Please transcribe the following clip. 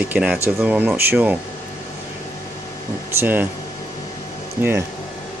Sticking out of them, I'm not sure. But yeah.